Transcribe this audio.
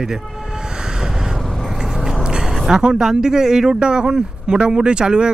এখন ডান দিকে এই রোডটাও এখন মোটামুটি চালু হয়ে।